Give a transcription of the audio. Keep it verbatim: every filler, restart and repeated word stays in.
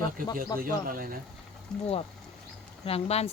ยอดเขียวๆคือยอดอะไรนะ บวบ หลังบ้าน